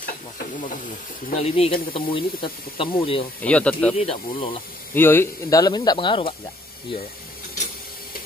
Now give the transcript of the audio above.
Masuknya bagus nih. Tinggal ini kan ketemu ini, kita ketemu dia. Iya, tetap. Ini tidak boleh lah. Iya, dalam ini tidak pengaruh, Pak. Tidak. Iya.